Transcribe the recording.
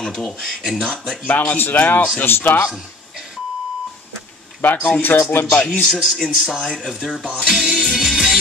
And not let you keep being the Balance it out, just stop. same person. Back on treble and bass. Jesus inside of their body.